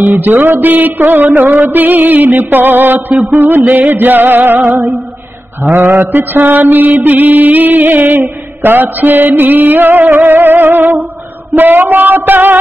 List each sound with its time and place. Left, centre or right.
0.0 s mantra: right